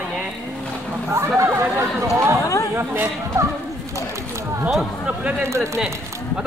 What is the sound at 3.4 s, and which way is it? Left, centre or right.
Speech, right.